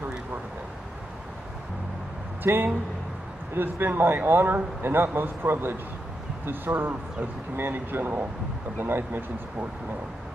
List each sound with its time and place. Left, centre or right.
2.4 s speech: right
3.7 s speech: right
7.5 s speech: right